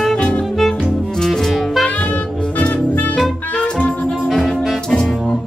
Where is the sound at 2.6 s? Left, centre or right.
Left.